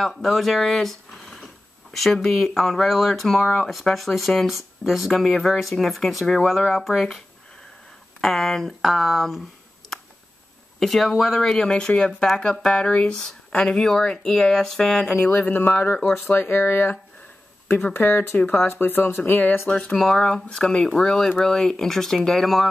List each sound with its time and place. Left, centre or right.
0.0 s speech: centre
8.2 s speech: centre
10.8 s speech: centre
15.3 s speech: left
17.9 s speech: left
20.0 s speech: centre